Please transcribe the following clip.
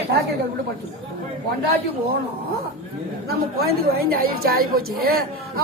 Bakery கூட பட்டு கொண்டாட்டி போகணும். நம்ம குழந்தைக்கு வயந்து ஆயிடுச்சு, ஆகி போச்சு.